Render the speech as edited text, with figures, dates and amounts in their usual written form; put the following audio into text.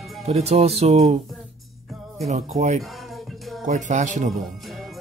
But it's also, you know, quite fashionable.